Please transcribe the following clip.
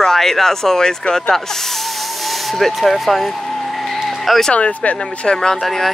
Right, that's always good. That's a bit terrifying. Oh, it's only this bit and then we turn round anyway.